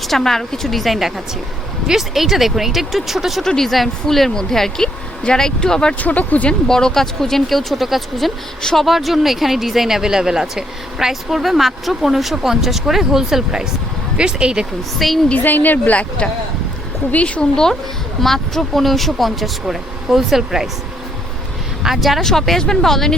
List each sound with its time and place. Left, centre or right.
0.1 s speech: centre
3.4 s speech: centre
5.9 s speech: left
6.5 s speech: centre
14.9 s speech: centre
15.4 s speech: left
15.8 s speech: left
18.2 s speech: centre
21.8 s speech: centre